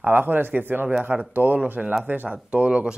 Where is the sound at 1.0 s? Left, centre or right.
Right.